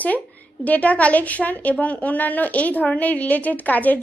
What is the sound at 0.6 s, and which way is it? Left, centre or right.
A woman's voice, left.